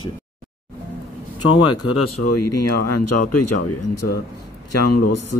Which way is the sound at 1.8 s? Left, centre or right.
Left.